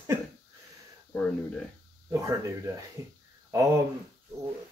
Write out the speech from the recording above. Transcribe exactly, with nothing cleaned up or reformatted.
Or a New Day. Or a New Day. Um.